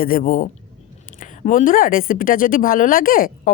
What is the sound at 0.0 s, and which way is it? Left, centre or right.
A woman's voice, left.